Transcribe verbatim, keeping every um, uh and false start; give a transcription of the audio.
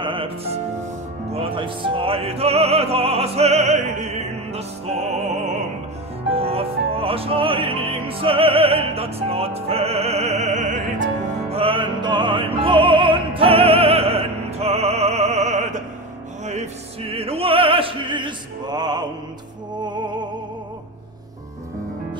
But I've sighted a sail in the storm, a far shining sail that's not faint, and I'm contented. I've seen where she's bound for.